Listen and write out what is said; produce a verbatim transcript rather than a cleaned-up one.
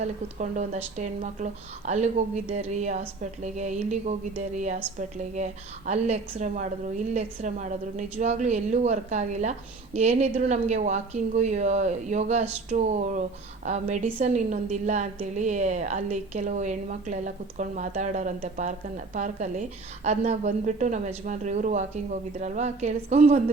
ಅಲ್ಲಿ ಕೂತ್ಕೊಂಡು ಒಂದಷ್ಟು ಹೆಣ್ಮಕ್ಳು ಅಲ್ಲಿಗೆ ಹೋಗಿದ್ದೆ ರೀ ಹಾಸ್ಪೆಟ್ಲಿಗೆ, ಇಲ್ಲಿಗೆ ಹೋಗಿದ್ದೆ ರೀ ಹಾಸ್ಪೆಟ್ಲಿಗೆ, ಅಲ್ಲಿ ಎಕ್ಸ್ರೇ ಮಾಡಿದ್ರು, ಇಲ್ಲಿ ಎಕ್ಸ್ರೇ ಮಾಡಿದ್ರು, ನಿಜವಾಗ್ಲೂ ಎಲ್ಲೂ ವರ್ಕ್ ಆಗಿಲ್ಲ. ಏನಿದ್ದರೂ ನಮಗೆ ವಾಕಿಂಗು ಯೋಗ ಅಷ್ಟು ಮೆಡಿಸನ್ ಇನ್ನೊಂದಿಲ್ಲ ಅಂತೇಳಿ ಅಲ್ಲಿ ಕೆಲವು ಹೆಣ್ಮಕ್ಳೆಲ್ಲ ಕೂತ್ಕೊಂಡು ಮಾತಾಡೋರಂತೆ ಪಾರ್ಕನ್ನು ಪಾರ್ಕಲ್ಲಿ. ಅದನ್ನ ಬಂದುಬಿಟ್ಟು ನಮ್ಮ ಯಜಮಾನ್ರು ಇವರು ವಾಕಿಂಗ್ ಹೋಗಿದ್ರಲ್ವ, ಕೇಳಿಸ್ಕೊಂಬಂದರು.